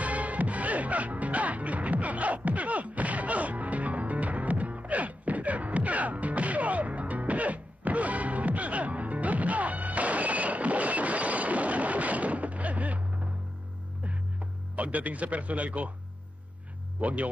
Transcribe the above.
Pagdating sa personal ko, huwag niyo.